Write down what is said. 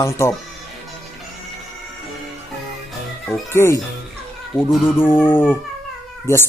Top. Oke. Waduh, duh, duh. Dia